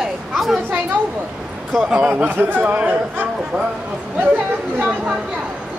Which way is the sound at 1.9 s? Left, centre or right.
Centre.